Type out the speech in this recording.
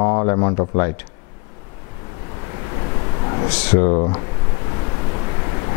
Amount of light. So.